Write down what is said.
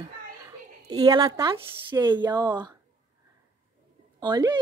E ela tá cheia, ó. Olha.